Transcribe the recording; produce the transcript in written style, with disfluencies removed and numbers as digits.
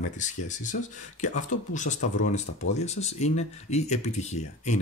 Με τη σχέση σας και αυτό που σας σταυρώνει στα πόδια σας είναι η επιτυχία. Είναι